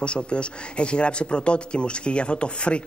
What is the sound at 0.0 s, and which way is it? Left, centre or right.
Speech, left.